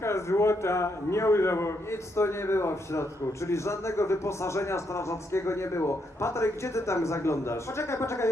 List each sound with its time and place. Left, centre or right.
0.0 s a man's voice: left